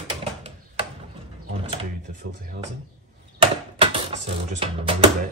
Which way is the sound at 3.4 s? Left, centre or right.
Centre.